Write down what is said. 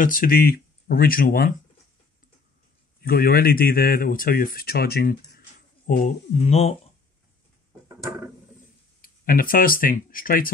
To the original one, you've got your LED there that will tell you if it's charging or not. And the first thing straight